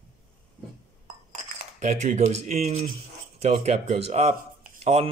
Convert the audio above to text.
Battery goes in, tailcap goes up, on.